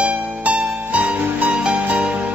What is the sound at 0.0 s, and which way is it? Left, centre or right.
Music, right.